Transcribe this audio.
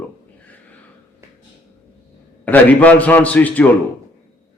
একটা রিপালশন সৃষ্টি হলো।